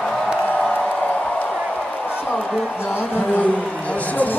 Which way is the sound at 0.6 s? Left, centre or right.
Left.